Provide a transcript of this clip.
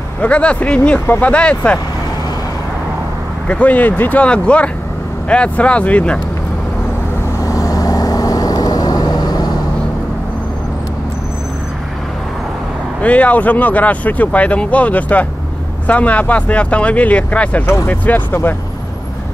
Но когда среди них попадается какой-нибудь детенок гор, это сразу видно. Ну и я уже много раз шутил по этому поводу, что самые опасные автомобили, их красят в желтый цвет, чтобы